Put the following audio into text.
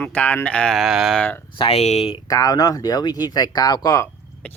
การ ใส่กาวเนาะเดี๋ยววิธีใส่กาวก็